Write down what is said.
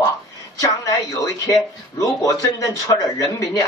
将来有一天，如果真正出了人命的。